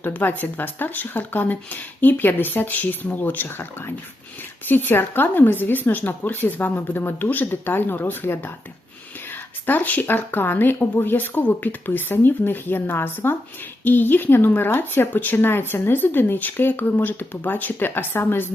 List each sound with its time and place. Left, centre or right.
0.0 s speech: left